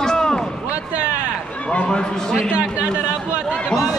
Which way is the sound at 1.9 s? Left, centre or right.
Centre.